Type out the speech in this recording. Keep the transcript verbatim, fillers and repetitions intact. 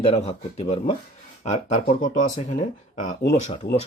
দ্বারা ভাগ করতে পারবা। আর তারপর কত আছে এখানে? উনষাট, উনষাট।